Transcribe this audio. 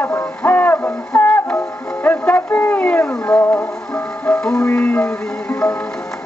Heaven, heaven, heaven is to be in love with you.